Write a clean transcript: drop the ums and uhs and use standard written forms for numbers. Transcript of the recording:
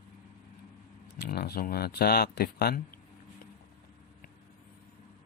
Langsung aja aktifkan.